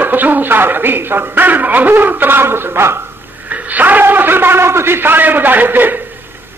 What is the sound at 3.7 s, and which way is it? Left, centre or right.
Speech, right.